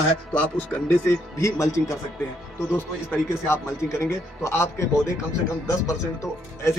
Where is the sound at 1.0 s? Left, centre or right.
Left.